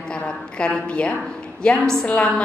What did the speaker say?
Karibia yang selama